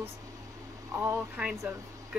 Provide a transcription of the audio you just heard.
All kinds of good.